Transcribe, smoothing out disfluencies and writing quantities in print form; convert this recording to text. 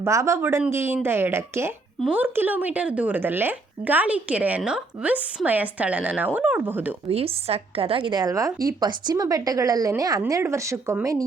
ಬಾಬಾ ಬುಡನ್ಗಿರಿಯಿಂದ ಎಡಕ್ಕೆ 3 ಕಿಲೋಮೀಟರ್ ದೂರದಲ್ಲೇ ಗಾಳಿಕೆರೆ ಅನ್ನೋ ವಿಸ್ಮಯ ಸ್ಥಳನ ನಾವು ನೋಡಬಹುದು. ವ್ಯೂ ಸಕ್ಕತ್ತಾಗಿದೆ ಅಲ್ವಾ? ಈ ಪಶ್ಚಿಮ ಬೆಟ್ಟಗಳಲ್ಲೇನೆ 12 ವರ್ಷಕ್ಕೊಮ್ಮೆ.